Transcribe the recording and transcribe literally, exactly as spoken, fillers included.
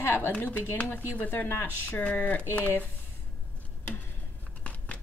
Have a new beginning with you, but they're not sure if.